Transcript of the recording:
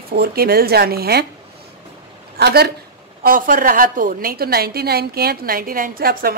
के मिल जाने हैं अगर ऑफर रहा तो, नहीं तो 99 के हैं तो 99 से आप समझ।